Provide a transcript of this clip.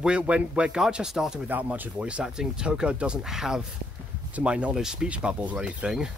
Where Gacha started without much voice acting, Touka doesn't have, to my knowledge, speech bubbles or anything.